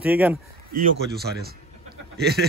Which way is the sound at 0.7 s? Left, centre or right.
Right.